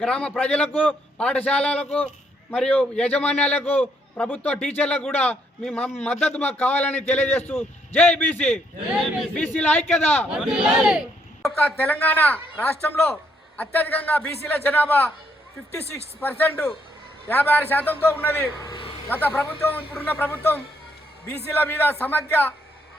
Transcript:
గ్రామ ప్రజలకు, పాఠశాలలకు మరియు యాజమాన్యాలకు, ప్రభుత్వ టీచర్లకు కూడా మీ మద్దతు మాకు కావాలని తెలియజేస్తూ జై బీసీ, బీసీల ఐక్యత. యొక్క తెలంగాణ రాష్ట్రంలో అత్యధికంగా బీసీల జనాభా 56%, 56%తో ఉన్నది. గత ప్రభుత్వం, ఇప్పుడున్న ప్రభుత్వం బీసీల మీద సమగ్ర.